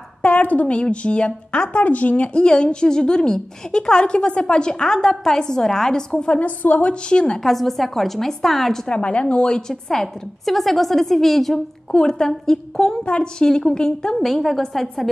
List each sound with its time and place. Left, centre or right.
0.2 s a sound: left
0.7 s speech: left
2.3 s a woman's voice: left
6.3 s a woman's voice: left
6.8 s a woman's voice: left
7.4 s a woman's voice: centre
8.8 s a woman's voice: left
13.5 s a woman's voice: centre
14.2 s a woman's voice: centre